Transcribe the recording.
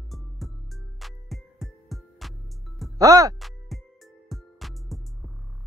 А?